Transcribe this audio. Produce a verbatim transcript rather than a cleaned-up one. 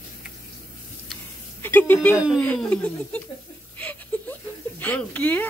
Mm. Good.